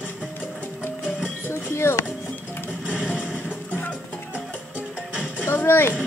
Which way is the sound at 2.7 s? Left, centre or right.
Centre.